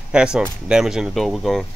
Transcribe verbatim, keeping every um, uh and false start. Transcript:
Had some damage in the door. We're gonna